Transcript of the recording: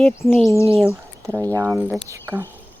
Блакитний Ніл, трояндочка.